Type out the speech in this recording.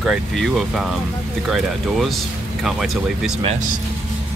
Great view of the great outdoors. Can't wait to leave this mess.